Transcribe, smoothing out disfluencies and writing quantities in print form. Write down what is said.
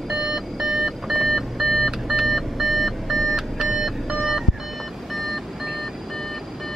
(no speech)